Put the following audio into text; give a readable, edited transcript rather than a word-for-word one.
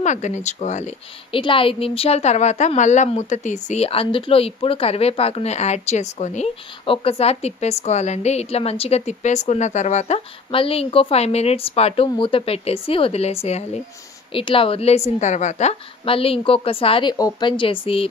మగ్గనిచ్చుకోవాలి. ఇట్లా 5 నిమిషాల తర్వాత మళ్ళీ మూత తీసి అందులో ఇప్పుడు కరివేపాకుని యాడ్ చేసుకొని ఒక్కసారి తిప్పేసుకోవాలండి. ఇట్లా మంచిగా తిప్పేసుకున్న తర్వాత మళ్ళీ ఇంకో 5 మినిట్స్ పాటు మూత పెట్టేసి వదిలేసేయాలి. ఇట్లా వదిలేసిన తర్వాత మళ్ళీ ఇంకొకసారి ఓపెన్ చేసి.